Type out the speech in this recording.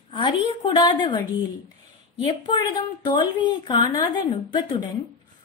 அறியக்கூடாத வழியில் எப்பொழுதும் தோல்வியை காணாத நுட்பத்துடன்.